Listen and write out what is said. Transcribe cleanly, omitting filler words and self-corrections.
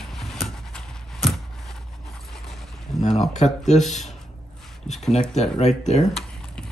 And then I'll cut this, just connect that right there.